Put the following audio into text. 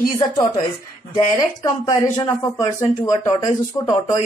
He is a tortoise. Direct comparison of a person to a tortoise, उसको tortoise.